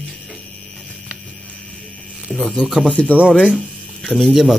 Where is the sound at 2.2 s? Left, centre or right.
Centre.